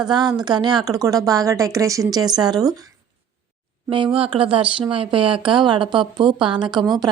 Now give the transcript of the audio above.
కదా, అందుకని అక్కడ కూడా బాగా డెకరేషన్ చేశారు. మేము అక్కడ దర్శనం అయిపోయాక వడపప్పు, పానకము,